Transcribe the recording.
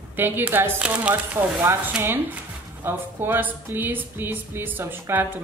Thank you guys so much for watching. Of course, please, please, please subscribe to